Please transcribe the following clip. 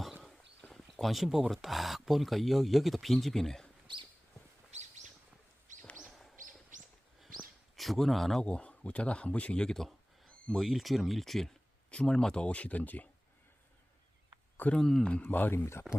관심법으로 딱 보니까 여기도 빈집이네. 주거는 안 하고 어쩌다 한 번씩 여기도 뭐 일주일이면 일주일, 주말마다 오시든지 그런 마을입니다.